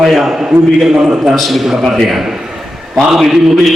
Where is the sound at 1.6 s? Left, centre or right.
Centre.